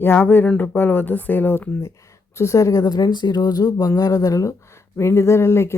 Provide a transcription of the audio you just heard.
52 రూపాయల వద్ద సేల్ అవుతుంది. చూసారు కదా ఫ్రెండ్స్, ఈరోజు బంగారు ధరలు. వెండి ధరలకి.